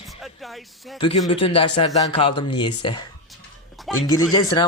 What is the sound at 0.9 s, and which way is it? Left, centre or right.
Speech, centre.